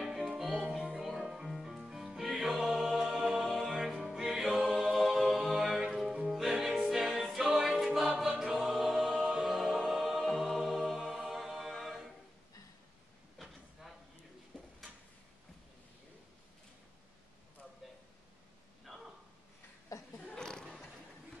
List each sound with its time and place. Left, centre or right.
0.3 s music: centre
4.5 s a capella: centre
5.9 s music: centre
8.2 s choir: centre
9.2 s music: centre
9.5 s music: centre
13.4 s a sound: centre
18.9 s a sound: centre
20.3 s a sound: centre